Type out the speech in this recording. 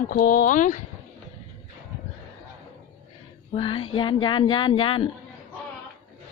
โขง ว้าย ย้าน ย้าน ย้าน ย้าน